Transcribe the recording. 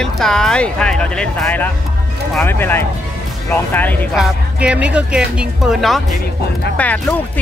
ล่นซ้าย ใช่เราจะเล่นซ้ายแล้ว ขวาไม่เป็นไร ลองซ้ายเลยดีกว่า ครับ เกมนี้คือเกมยิงปืนเนาะ เกมยิงปืนครับ 8 ลูก